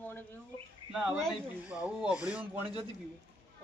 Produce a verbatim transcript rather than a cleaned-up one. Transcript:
ના, હવે નહીં પીવું. આવું અભળ્યું પાણી જોતી પીવું.